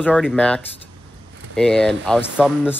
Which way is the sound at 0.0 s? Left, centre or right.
Centre.